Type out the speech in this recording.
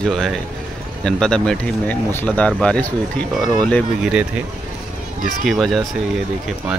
जो है जनपद अमेठी में मूसलाधार बारिश हुई थी और ओले भी गिरे थे, जिसकी वजह से ये देखिए।